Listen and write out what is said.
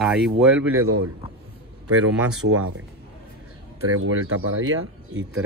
Ahí vuelvo y le doy, pero más suave. Tres vueltas para allá y tres.